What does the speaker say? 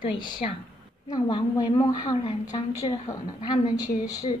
对象。那王维、孟浩然、张志和呢，他们其实是。